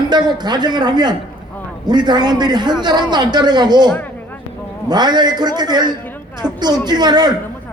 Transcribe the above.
한다고 가정을 하면 우리 당원들이 한 사람도 안 따라가고, 만약에 그렇게 될 턱도 없지만은.